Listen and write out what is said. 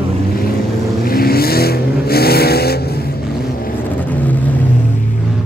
(no speech)